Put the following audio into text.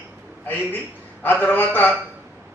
అయింది. ఆ తర్వాత.